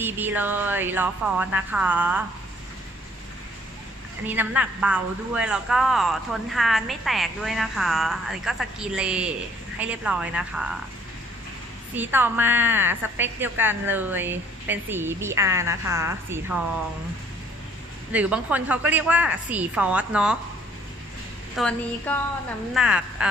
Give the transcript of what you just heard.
DB เลยล้อฟอสนะคะ อันนี้น้ำหนักเบาด้วยแล้วก็ทนทานไม่แตกด้วยนะคะ อันนี้ก็สกรีนเลให้เรียบร้อยนะคะ สีต่อมาสเปคเดียวกันเลย เป็นสี BR นะคะ สีทอง หรือบางคนเขาก็เรียกว่าสีฟอสเนาะ ตัวนี้ก็น้ำหนัก